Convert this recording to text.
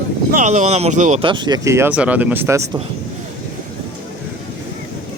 Ну, але вона, можливо, теж, як і я, заради мистецтва.